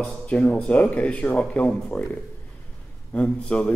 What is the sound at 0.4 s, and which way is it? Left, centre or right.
Speech, centre.